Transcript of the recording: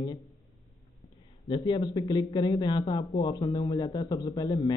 जैसे ही आप इस पर क्लिक करेंगे तो यहाँ से आपको ऑप्शन देखने को मिल जाता है। सबसे पहले।